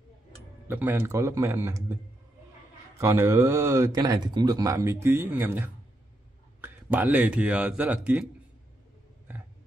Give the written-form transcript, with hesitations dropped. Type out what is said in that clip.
Lớp men, có lớp men này. Còn ở cái này thì cũng được mạ mì ký anh em nhé. Bản lề thì rất là kín.